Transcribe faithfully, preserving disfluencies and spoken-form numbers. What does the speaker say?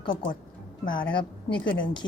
ก็กดมานะครับ นี่คือ หนึ่ง